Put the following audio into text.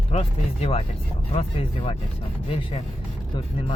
Просто издевательство, просто издевательство. Більше тут нема.